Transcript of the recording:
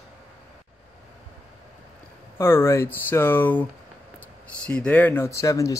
Alright, so see there, Note7 just